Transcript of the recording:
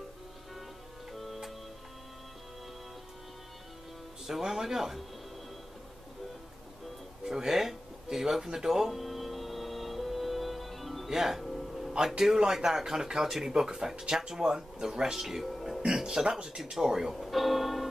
So where am I going? Through here? Did you open the door? Yeah. I do like that kind of cartoony book effect. Chapter 1, The Rescue. So that was a tutorial.